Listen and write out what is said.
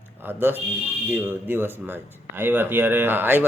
આ 10 દિવસમાં જ. આવ્યા ત્યારે? હા, આવ્યા.